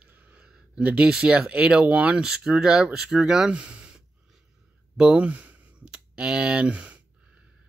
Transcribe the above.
And the DCF 801 screwdriver, screw gun. Boom. And